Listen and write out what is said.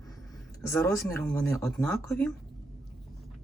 За розміром вони однакові.